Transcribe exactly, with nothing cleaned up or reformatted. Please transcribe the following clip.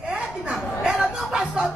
Edna, ela não vai só.